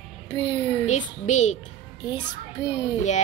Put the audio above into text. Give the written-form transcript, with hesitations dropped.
Big. It's big. It's big.